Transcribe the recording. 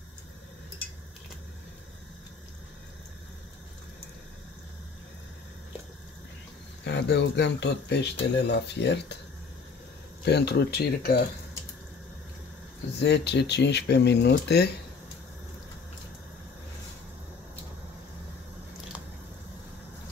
Adăugăm tot peștele la fiert pentru circa 10-15 minute.